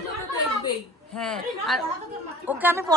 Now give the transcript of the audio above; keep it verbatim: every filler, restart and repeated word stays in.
হ্যাঁ, আর ওকে আমি।